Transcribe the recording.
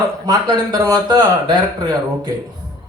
మాట్లాడిన తర్వాత డైరెక్టర్ గారు ఓకే.